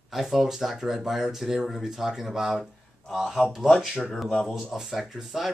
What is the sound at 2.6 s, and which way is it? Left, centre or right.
Speech, centre.